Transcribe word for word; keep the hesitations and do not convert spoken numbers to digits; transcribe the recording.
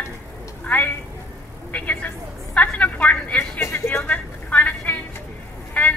I think it's just such an important issue to deal with, climate change. And